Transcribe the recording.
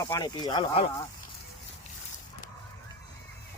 પાણી પીવી. હાલો હાલો.